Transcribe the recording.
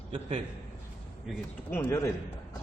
옆에 여기 뚜껑을 열어야 됩니다.